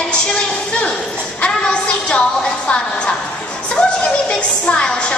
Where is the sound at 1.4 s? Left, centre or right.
Left.